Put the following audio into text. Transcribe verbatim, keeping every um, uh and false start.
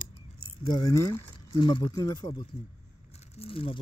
גרעינים עם הבוטנים, איפה הבוטנים? עם הבוטנים.